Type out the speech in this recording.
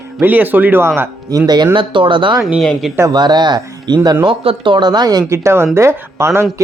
வெளியே சொல்லிடுவாங்க. இந்த எண்ணத்தோட தான் நீ என்கிட்ட வர, இந்த நோக்கத்தோட தான் என்கிட்ட வந்து பணம்.